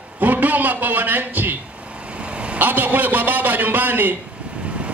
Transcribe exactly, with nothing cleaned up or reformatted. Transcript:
Huduma kwa wananchi. Hata kule kwa baba nyumbani.